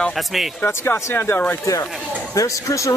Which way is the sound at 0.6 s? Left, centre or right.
Left.